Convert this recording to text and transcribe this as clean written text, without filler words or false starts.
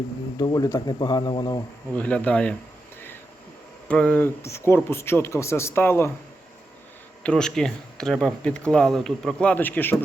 Доволі так непогано воно виглядає. В корпус чітко все стало. Трошки треба підклали тут прокладочки, щоб